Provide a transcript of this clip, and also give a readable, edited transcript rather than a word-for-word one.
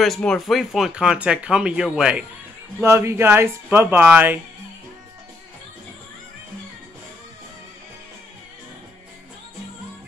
There's more freeform content coming your way. Love you guys. Bye-bye.